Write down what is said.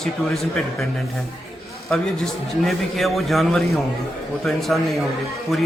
Tourism पे dependent है। अब ये जिसने भी किया वो जानवर ही होंगे, वो तो इंसान नहीं होंगे। पूरी।